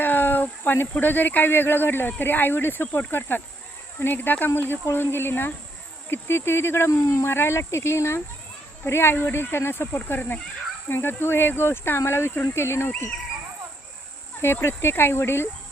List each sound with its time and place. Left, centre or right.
0.0 s speech: left
14.4 s speech: left